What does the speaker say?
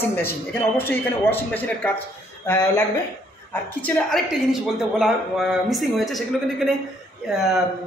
Machine, এখানে অবশ্যই এখানে ওয়াশিং মেশিনের কাজ লাগবে। আর কিচেনে আরেকটা জিনিস বলতে বলা মিসিং হয়েছে, সেগুলো কিন্তু এখানে।